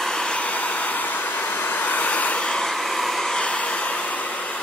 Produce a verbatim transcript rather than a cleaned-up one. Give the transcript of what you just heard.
(no speech)